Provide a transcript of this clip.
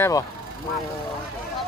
บ่